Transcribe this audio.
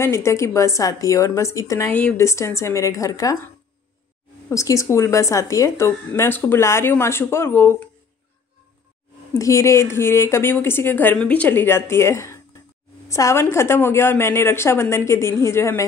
नित्या की बस आती है और बस इतना ही डिस्टेंस है मेरे घर का, उसकी स्कूल बस आती है। तो मैं उसको बुला रही हूँ माशू को, और वो धीरे धीरे कभी वो किसी के घर में भी चली जाती है। सावन ख़त्म हो गया और मैंने रक्षाबंधन के दिन ही जो है।